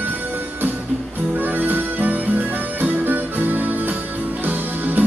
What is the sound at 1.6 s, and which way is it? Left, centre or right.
Music, right.